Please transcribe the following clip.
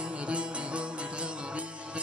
(no speech)